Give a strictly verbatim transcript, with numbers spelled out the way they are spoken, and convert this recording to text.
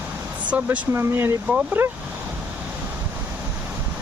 Co byśmy mieli? Bobry?